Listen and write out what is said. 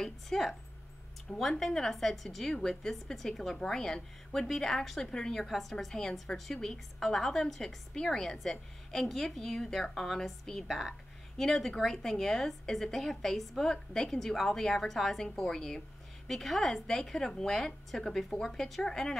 Tip. One thing that I said to do with this particular brand would be to actually put it in your customers' hands for 2 weeks, allow them to experience it, and give you their honest feedback. You know, the great thing is if they have Facebook, they can do all the advertising for you, because they could have went, took a before picture and an